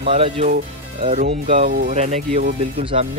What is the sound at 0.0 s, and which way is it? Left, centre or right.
Speech, centre.